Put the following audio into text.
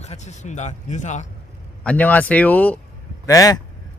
같이 있습니다. 인사. 안녕하세요. 네.